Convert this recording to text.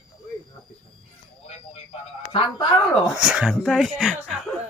Santai loh. Santai.